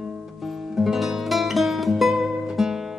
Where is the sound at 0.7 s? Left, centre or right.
Centre.